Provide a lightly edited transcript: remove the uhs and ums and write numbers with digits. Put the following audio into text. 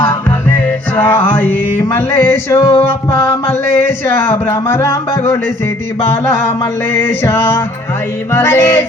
సాయి మల్లేశో అప్ప మల్లేశ భ్రమరాంబ గొలిసెటి బాల మల్లేశ.